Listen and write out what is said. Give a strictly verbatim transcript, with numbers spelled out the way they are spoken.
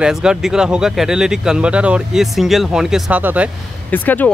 Crash guard दिख रहा होगा, कैटालिटिक कन्वर्टर और ये सिंगल हॉर्न के साथ आता है। इसका जो।